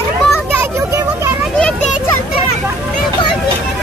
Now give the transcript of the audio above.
वो क्या है, क्योंकि वो कह रहा है कि ये तेज चलते हैं, बिल्कुल।